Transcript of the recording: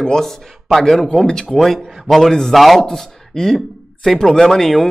Negócios pagando com Bitcoin, valores altos e sem problema nenhum.